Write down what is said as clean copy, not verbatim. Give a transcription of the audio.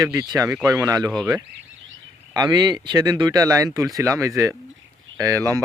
দিচ্ছি আমি কয় মণ আলু হবে। আমি সেদিন দুইটা লাইন তুলছিলাম, এই যে লম্বা।